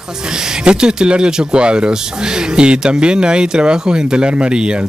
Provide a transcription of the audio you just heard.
Esto es telar de 8 cuadros y también hay trabajos en telar María.